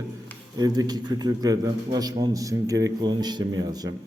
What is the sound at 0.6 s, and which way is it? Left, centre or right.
A man's voice, centre.